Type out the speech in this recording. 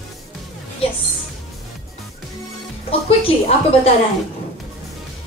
Yes, और quickly आपको बताना है।